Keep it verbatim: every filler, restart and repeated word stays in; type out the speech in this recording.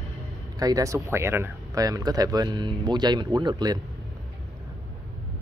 Cây đã sống khỏe rồi nè, về mình có thể về vô dây mình uốn được liền.